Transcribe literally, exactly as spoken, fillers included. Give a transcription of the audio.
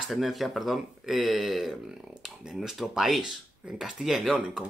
Ascendencia, perdón, eh, de nuestro país, en Castilla y León en concreto.